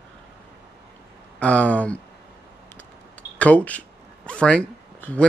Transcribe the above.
Coach Frank.